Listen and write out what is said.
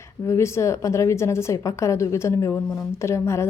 15-20 जणांचा स्वयंपाक करा दोघेजण मिळून म्हणून. तर महाराज.